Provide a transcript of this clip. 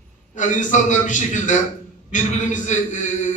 Yani insanlar bir şekilde birbirimizi